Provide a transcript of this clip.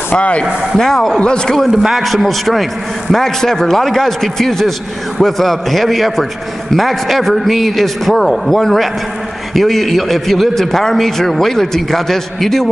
All right, now let's go into maximal strength. Max effort. A lot of guys confuse this with heavy efforts. Max effort means it's plural, one rep. If you lift in power meets or weightlifting contest, you do